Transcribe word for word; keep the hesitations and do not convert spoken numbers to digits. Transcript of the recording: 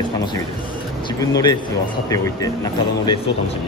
楽しみです。自分のレースはさておいて、中田のレースを楽しみ。